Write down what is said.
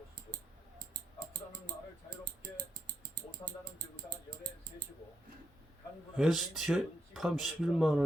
아프다는 말을 자유롭게 못한다는 병사가 열에 셋이고 ST팜 11만원.